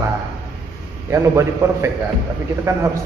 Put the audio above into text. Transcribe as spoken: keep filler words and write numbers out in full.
Ya, nobody perfect kan, tapi kita kan harus.